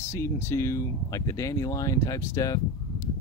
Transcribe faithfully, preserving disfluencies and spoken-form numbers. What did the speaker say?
Seem to like the dandelion type stuff.